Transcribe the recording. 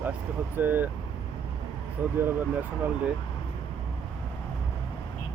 আজকে হচ্ছে সৌদি আরবের ন্যাশনাল ডে।